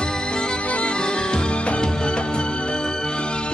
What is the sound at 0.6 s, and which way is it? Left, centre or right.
Music, left.